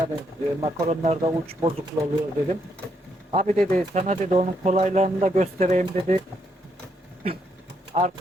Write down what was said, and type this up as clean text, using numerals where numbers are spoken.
Makaronlarda uç bozukluğu oluyor dedim. Abi dedi, sana dedi onun kolaylarını da göstereyim dedi.